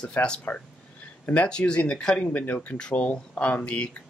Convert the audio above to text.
The fast part. And that's using the cutting window control on the